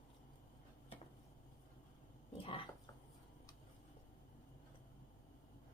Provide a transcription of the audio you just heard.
นี่ค่ะ